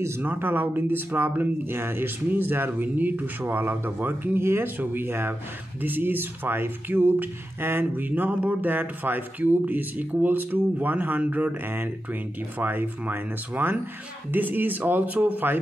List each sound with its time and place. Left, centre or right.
0.2 s speech: right